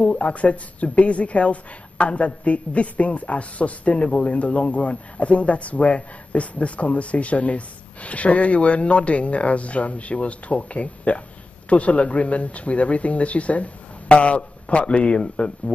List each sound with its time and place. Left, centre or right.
0.0 s speech: left